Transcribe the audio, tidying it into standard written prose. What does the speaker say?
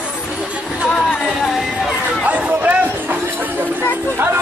Ay problème.